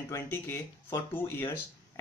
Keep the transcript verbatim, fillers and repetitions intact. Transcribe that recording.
twenty K for two years.